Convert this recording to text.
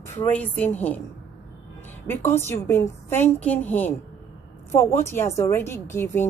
Praising Him, because you've been thanking Him for what He has already given.